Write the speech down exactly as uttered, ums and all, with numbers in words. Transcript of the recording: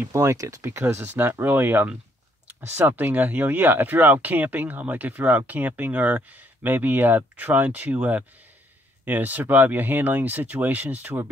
Blankets, because it's not really um something, uh, you know, yeah, if you're out camping, I'm like, if you're out camping or maybe uh, trying to, uh, you know, survive your handling situations to where